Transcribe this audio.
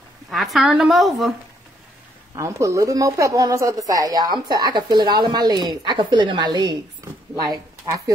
I turned them over. I'm gonna put a little bit more pepper on this other side, y'all. I can feel it all in my legs. I can feel it in my legs. Like, I feel.